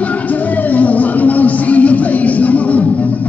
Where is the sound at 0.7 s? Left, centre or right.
Left.